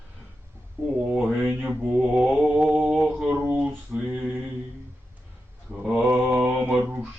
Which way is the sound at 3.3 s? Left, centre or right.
Right.